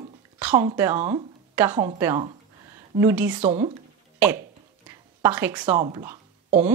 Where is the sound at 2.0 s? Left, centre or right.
Centre.